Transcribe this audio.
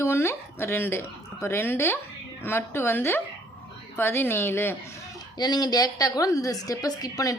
1 2. அப்போ 2 மட்டும் வந்து 17. இதை நீங்கள் டேரெக்டாக கூட இந்த ஸ்டெப்பை ஸ்கிப் பண்ணிட்டு.